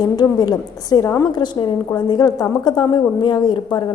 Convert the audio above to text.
என்றும் வெல்லும். ஸ்ரீ ராமகிருஷ்ணரின் குழந்தைகள் தமக்கு தாமே உண்மையாக இருப்பார்கள்.